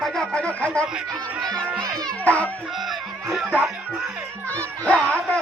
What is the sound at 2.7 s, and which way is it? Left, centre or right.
Speech, centre.